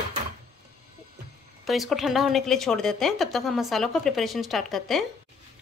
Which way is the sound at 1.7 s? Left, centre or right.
Centre.